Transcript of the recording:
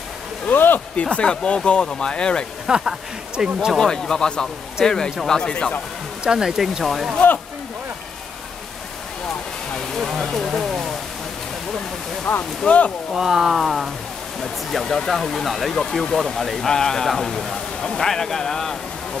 蝶式嘅波哥同埋 Eric，精彩。波哥係280，Eric 係240。真係精彩。差唔多。哇！咪自由就爭好遠啦！呢個彪哥同阿李就爭好遠啦。咁梗係啦，梗係啦。個